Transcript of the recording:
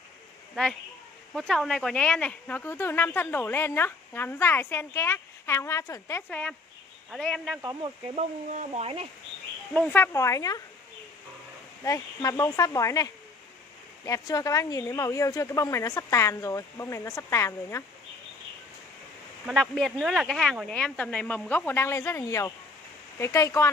Đây, một chậu này của nhà em này, nó cứ từ 5 thân đổ lên nhá, ngắn dài xen kẽ, hàng hoa chuẩn Tết cho em. Ở đây em đang có một cái bông bói này, bông pháp bói nhá. Đây, mặt bông pháp bói này. Đẹp chưa các bác nhìn thấy màu yêu chưa? Cái bông này nó sắp tàn rồi, bông này nó sắp tàn rồi nhá. Mà đặc biệt nữa là cái hàng của nhà em tầm này mầm gốc nó đang lên rất là nhiều. Cái cây con.